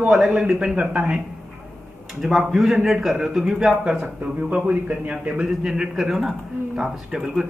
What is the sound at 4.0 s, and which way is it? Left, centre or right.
A man's voice, right.